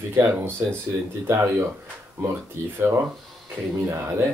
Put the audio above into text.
Un senso identitario mortifero, criminale.